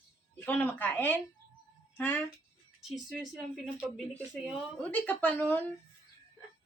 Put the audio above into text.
Ikaw na makain? Ha? Cheese whiz lang pinapabili ko sa'yo. Udi ka pa nun.